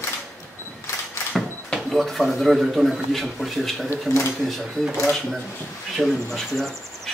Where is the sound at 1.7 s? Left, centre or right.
Centre.